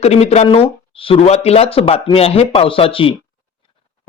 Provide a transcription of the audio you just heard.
मित्रांनो, सुरुवातीलाच बातमी आहे पावसाची.